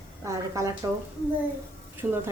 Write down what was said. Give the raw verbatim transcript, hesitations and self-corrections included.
আর কালারটাও সুন্দর।